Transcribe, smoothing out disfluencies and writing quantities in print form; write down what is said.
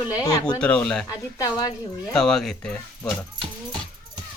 टोप उतरवलाय. आधी तवा घेऊया. तवा घेते, बरं. आणि.